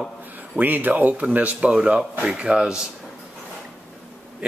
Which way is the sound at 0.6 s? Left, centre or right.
Right.